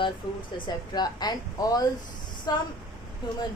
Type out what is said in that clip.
fruits, etc., and all some human.